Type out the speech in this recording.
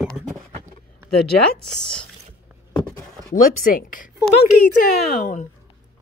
The Jets. Lip Sync. Funky Town.